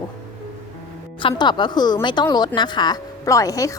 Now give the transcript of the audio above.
คำตอบก็คือไม่ต้องลดนะคะ ปล่อยให้